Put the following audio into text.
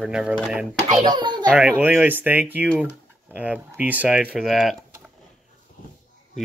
Neverland. I don't know that. All right. Well, anyways, thank you, B-side, for that.